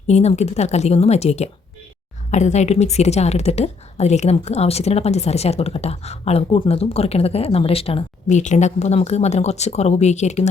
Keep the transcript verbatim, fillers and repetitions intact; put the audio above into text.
ഇനി നമുക്കിത് തൽക്കാലത്തേക്കൊന്ന് മാറ്റി വയ്ക്കാം. അടുത്തതായിട്ടൊരു മിക്സിയുടെ ജാർ എടുത്തിട്ട് അതിലേക്ക് നമുക്ക് ആവശ്യത്തിനുള്ള പഞ്ചസാര ചേർത്ത് കൊടുക്കട്ടോ. അളവ് കൂട്ടുന്നതും കുറയ്ക്കണതൊക്കെ നമ്മുടെ ഇഷ്ടമാണ്. വീട്ടിലുണ്ടാക്കുമ്പോൾ നമുക്ക് മധുരം കുറച്ച് കുറവ് ഉപയോഗിക്കുകയായിരിക്കും.